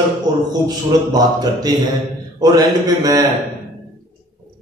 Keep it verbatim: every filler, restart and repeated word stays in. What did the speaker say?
और खूबसूरत बात करते हैं। और एंड पे मैं।